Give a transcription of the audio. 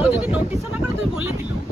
যদি নোটিস না করে তুমি বলে দিল।